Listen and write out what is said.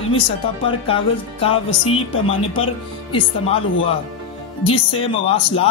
आलमी सतह पर कागज़ का वसी पैमाने पर इस्तेमाल हुआ, जिससे मवासलात।